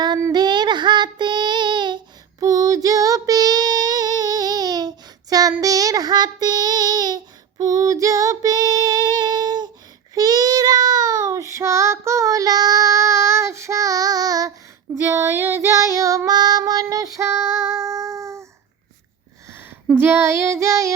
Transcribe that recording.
চাঁদের হাতে পুজো পেয়ে, চাঁদের হাতে পুজো পেয়ে ফিরাও সকল আশা। জয় জয় মা মনসা, জয় জয়।